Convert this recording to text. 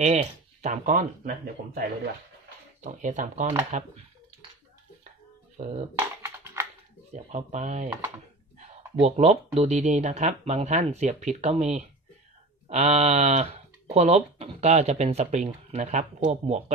A 3ก้อนนะเดี๋ยวผมใส่เลยดีกว่า ตรง A 3ก้อนนะครับ เฟิบ เสียบเข้าไป บวกลบดูดีๆนะครับบางท่านเสียบผิดก็มี ขั้วลบก็จะเป็นสปริงนะครับขั้วบวกก็